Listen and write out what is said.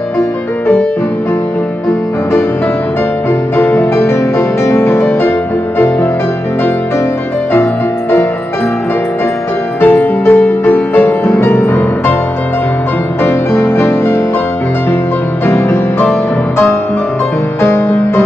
(no speech)